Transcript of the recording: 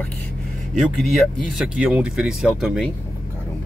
Eu queria, isso aqui é um diferencial também. Caramba.